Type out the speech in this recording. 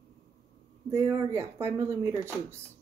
They are, yeah, 5 millimeter tubes.